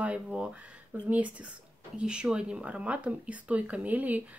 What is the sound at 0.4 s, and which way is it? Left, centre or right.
Speech, right.